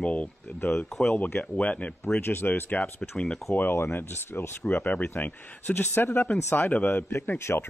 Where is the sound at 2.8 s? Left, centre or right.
Centre.